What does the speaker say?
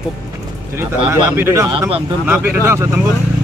Cerita, napi doang saq tembus? Napi doang saq tembus?